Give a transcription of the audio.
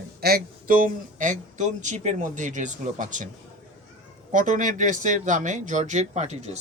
একদম একদম চিপের মধ্যে এই ড্রেসগুলো পাচ্ছেন। কটনের ড্রেসের দামে georgette party dress.